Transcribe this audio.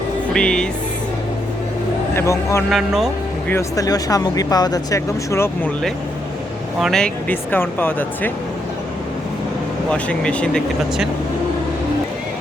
Fridge এবং অন্যান্য গৃহস্থালীয় সামগ্রী পাওয়া যাচ্ছে একদম সুলভ মূল্যে, অনেক ডিসকাউন্ট পাওয়া যাচ্ছে। ওয়াশিং মেশিন দেখতে পাচ্ছেন।